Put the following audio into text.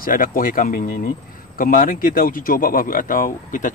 Masih ada kohe kambingnya ini. Kemarin kita uji coba atau kita